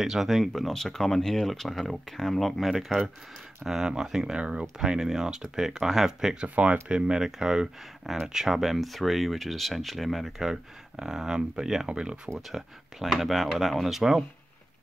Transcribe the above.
I think, but not so common here. Looks like a little Camlock Medeco. I think they're a real pain in the arse to pick. I have picked a 5-pin Medeco and a Chubb M3, which is essentially a Medeco. But yeah, I'll be looking forward to playing about with that one as well.